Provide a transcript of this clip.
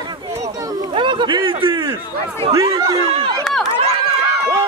Idi! Idi!